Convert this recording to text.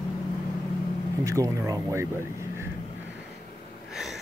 I'm just going the wrong way, buddy.